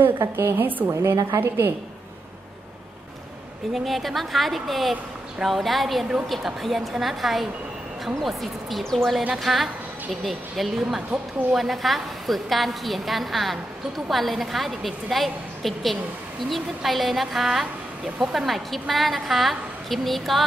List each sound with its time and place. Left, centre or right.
0.2 s a woman's voice: right
0.6 s a woman's voice: right
0.8 s a woman's voice: right
3.7 s a woman's voice: centre